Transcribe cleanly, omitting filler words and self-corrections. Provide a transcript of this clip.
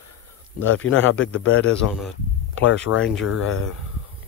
Now, if you know how big the bed is on a Polaris Ranger,